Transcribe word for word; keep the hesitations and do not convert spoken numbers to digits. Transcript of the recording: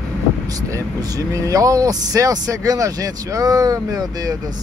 Os tempos diminuem. Olha o céu cegando a gente. Oh, meu Deus do céu.